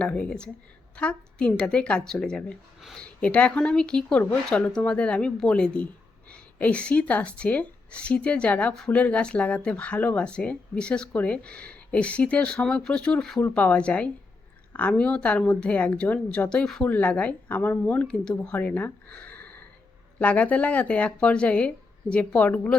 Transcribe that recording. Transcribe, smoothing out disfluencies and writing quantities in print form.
হয়ে গেছে, থাক, তিনটাতেই কাজ চলে যাবে। এটা এখন আমি কি করব চলো তোমাদের আমি বলে দিই। এই শীত আসছে, শীতে যারা ফুলের গাছ লাগাতে ভালোবাসে, বিশেষ করে এই শীতের সময় প্রচুর ফুল পাওয়া যায়, আমিও তার মধ্যে একজন। যতই ফুল লাগাই আমার মন কিন্তু ভরে না। লাগাতে লাগাতে এক পর্যায়ে যে পটগুলো